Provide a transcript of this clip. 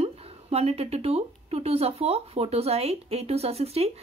1 into 2 2, 2 2s are 4, 4 2s are 8, 8 2s are 16.